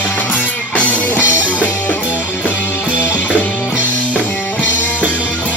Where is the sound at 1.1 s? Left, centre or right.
Right.